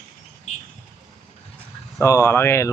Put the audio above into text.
So అలాగే.